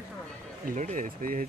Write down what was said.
ಇಲ್ಲಿ ನೋಡಿ, ಸರಿ.